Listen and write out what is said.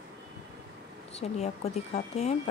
चलिए आपको दिखाते हैं।